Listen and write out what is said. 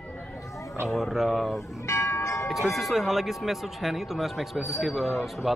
और एक्सपेंसेस तो हालांकि इसमें कुछ है नहीं, तो मैं उसमें एक्सपेंसेस के उस पर बात।